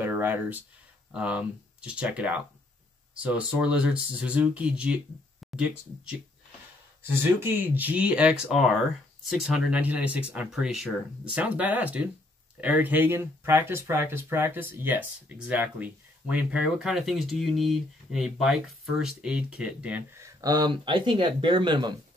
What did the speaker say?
Better riders. Just check it out. So Sword Lizard, Suzuki GXR 600, 1996, I'm pretty sure. It sounds badass, dude. Eric Hagen, practice, practice, practice. Yes, exactly. Wayne Perry, what kind of things do you need in a bike first aid kit, Dan? I think at bare minimum,